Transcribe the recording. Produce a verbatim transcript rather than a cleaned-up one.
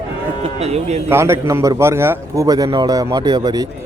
எப்படி எழுதி? Contact number பாருங்கள். பூபதி அண்ணோட மாட்டு வியாபாரி.